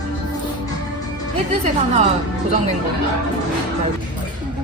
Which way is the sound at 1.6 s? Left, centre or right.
Right.